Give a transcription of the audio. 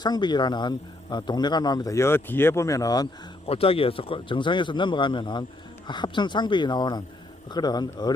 상백이라는 동네가 나옵니다. 여 뒤에 보면은 골짜기에서 정상에서 넘어가면은 합천 상백이 나오는 그런.